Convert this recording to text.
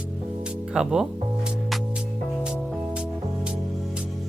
খাবো।